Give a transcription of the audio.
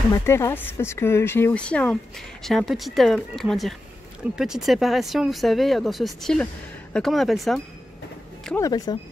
Ma terrasse, parce que j'ai aussi un petit, comment dire, une petite séparation, vous savez, dans ce style. Comment on appelle ça? Comment on appelle ça?